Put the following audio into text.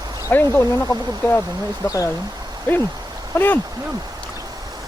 Ayun doon, yung nakabukod kaya doon. May isda kaya yun? Ayun! Ano yun? Ano yun?